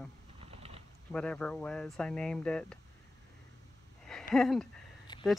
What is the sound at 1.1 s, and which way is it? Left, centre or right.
Speech, centre.